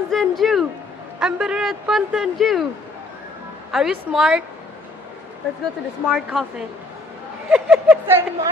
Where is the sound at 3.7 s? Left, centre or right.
Centre.